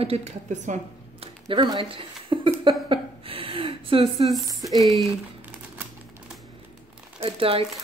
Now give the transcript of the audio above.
I did cut this one. Never mind. So this is a die.